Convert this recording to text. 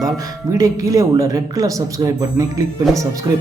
Video கீழே உள்ள red colour subscribe பட்டனை கிளிக் பண்ணி சப்ஸ்கிரைப்.